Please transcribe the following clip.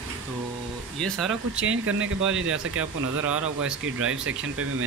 तो ये सारा कुछ चेंज करने के बाद जैसा कि आपको नज़र आ रहा होगा, इसकी ड्राइव सेक्शन पे भी मैंने।